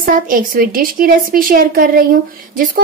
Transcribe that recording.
साथ एक sweet dish की रेसिपी शेयर कर रही हूँ, जिसको